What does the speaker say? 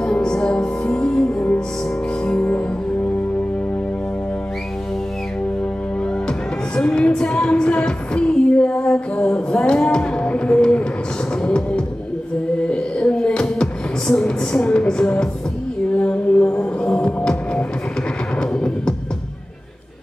I feel insecure. Sometimes I feel like I vanished in thin air. Sometimes I feel I'm not here.